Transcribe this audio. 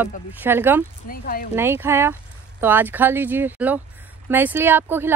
शलगम नहीं खाया तो आज खा लीजिए। चलो मैं इसलिए आपको खिला।